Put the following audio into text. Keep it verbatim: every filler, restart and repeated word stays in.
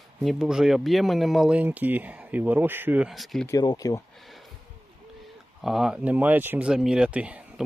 Ніби вже й об'єми не маленькі, і вирощую скільки років, а немає чим заміряти.